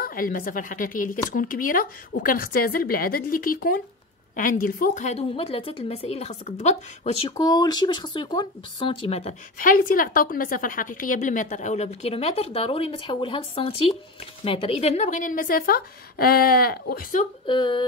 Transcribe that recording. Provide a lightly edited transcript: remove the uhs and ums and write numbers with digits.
على المسافة الحقيقية اللي كتكون كبيرة، وكنختزل بالعدد اللي كيكون عندي الفوق. هادو هما ثلاثة المسائل اللي خاصك تضبط، وهادشي كلشي باش خاصو يكون بالسنتيمتر. في حاله الا عطاوك المسافة الحقيقية بالمتر اولا بالكيلومتر ضروري ما تحولها للسنتيمتر. إذا هنا بغينا المسافة وحسب.